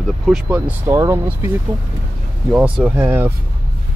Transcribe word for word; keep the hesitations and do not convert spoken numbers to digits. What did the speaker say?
The push button start on this vehicle. You also have